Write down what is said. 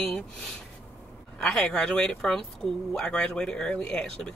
I had graduated from school. I graduated early actually.